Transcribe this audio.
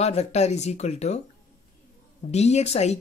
Vector is equal to dx I.